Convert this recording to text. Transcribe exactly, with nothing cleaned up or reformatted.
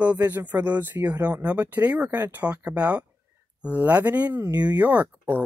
Anglovism for those of you who don't know, but today we're going to talk about Lebanon, New York, or